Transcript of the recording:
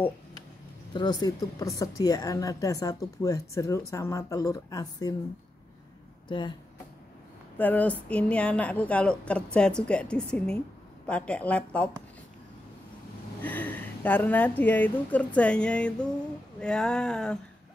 Terus itu persediaan ada satu buah jeruk sama telur asin. Dah. Terus ini anakku kalau kerja juga di sini pakai laptop. Karena dia itu kerjanya itu ya.